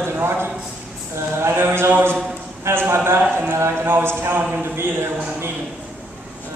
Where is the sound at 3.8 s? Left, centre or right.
Right.